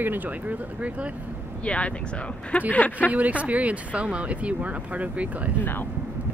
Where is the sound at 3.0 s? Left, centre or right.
Right.